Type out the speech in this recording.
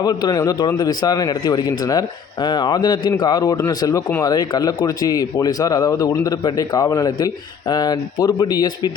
காவல்துறையினர் வந்து தொடர்ந்து விசாரணை நடத்தி வருகின்றனர். ஆதீனத்தின் கார் ஓட்டுநர் செல்வகுமாரை கள்ளக்குறிச்சி போலீசார், அதாவது உளுந்தூர்பேட்டை காவல் நிலையத்தில் பொறுப்பு டிஎஸ்பி.